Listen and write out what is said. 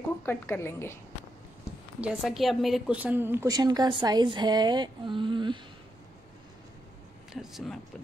को कट कर लेंगे। जैसा कि अब मेरे कुशन का साइज़ है, मैं आपको।